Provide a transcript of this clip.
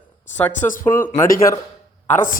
Successful நடிகர், அரசியல்.